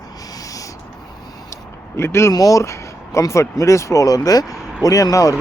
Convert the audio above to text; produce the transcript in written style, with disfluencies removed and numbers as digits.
Little more comfort. மிடில்ஸ்ப்ரோவில் வந்து onion தான் வருது.